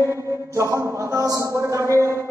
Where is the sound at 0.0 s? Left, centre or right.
Right.